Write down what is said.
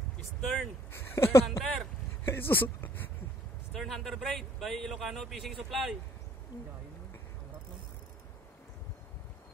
Stern. Stern Hunter. Jesus. Stern Hunter Braid by Ilocano Fishing Supply.